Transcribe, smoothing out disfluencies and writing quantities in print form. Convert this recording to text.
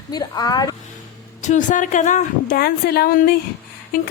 మీరు ఆడి చూసారు కదా డ్యాన్స్ ఎలా ఉంది. ఇంకా.